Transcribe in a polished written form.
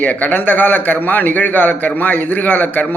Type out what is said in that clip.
கடந்த கால கர்மா, நிகழ்கால கர்மா, எதிர்கால கர்மா.